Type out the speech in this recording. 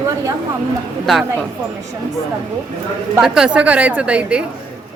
वर या, मग आम्ही नक्की तुम्हाला दाखवा. इन्फॉर्मेशन सांगू. तर कसं करायचं ताई ते?